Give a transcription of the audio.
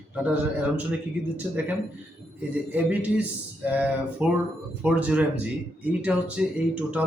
Tata অ্যারামসনে কী কী দিচ্ছে দেখেন, এই যে এবিটিস 440 mg, এইটা হচ্ছে এই টোটাল।